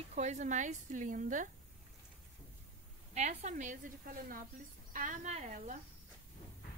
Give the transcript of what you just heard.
Que coisa mais linda. Essa mesa de Phalaenopsis amarela.